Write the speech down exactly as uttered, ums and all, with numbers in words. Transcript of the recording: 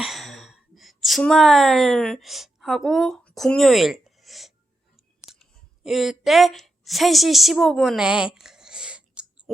주말하고 공휴일 때 세 시 십오 분에.